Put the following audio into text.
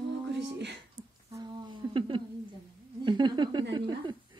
苦しい。ああ、まあいいんじゃない。何が？